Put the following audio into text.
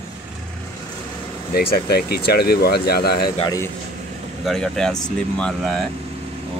देख सकते हैं कीचड़ भी बहुत ज़्यादा है, गाड़ी का टायर स्लिप मार रहा है।